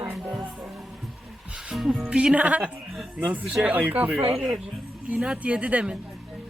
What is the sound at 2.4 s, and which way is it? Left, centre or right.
Speech, right.